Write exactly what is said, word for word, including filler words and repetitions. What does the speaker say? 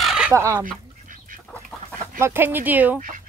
But, um, what can you do?